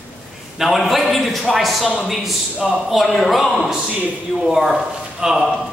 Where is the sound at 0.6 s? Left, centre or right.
Centre.